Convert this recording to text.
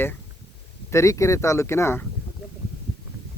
ತರೀಕೆರೆ ತಾಲೂಕಿನ.